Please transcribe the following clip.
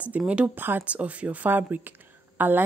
The middle part of your fabric aligns.